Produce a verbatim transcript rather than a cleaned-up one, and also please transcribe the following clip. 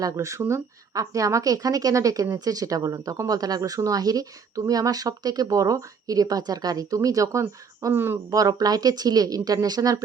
লাগলো, শুনুন, আপনি আমাকে এখানে কেন ডেকে এনেছেন সেটা বলুন। তখন বলতে লাগলো, শুনো আহিরি, তুমি আমার সব থেকে বড় হিরে পাচারকারী। তুমি যখন বড় ফ্লাইটে ছিলে, ইন্টারন্যাশনাল।